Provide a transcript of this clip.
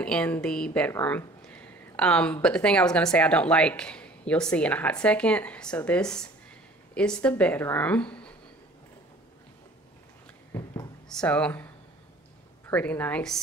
In the bedroom. But the thing I was gonna say I don't like, you'll see in a hot second. So this is the bedroom. So pretty nice.